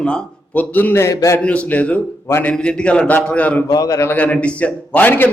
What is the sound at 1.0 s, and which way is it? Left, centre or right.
Speech, left.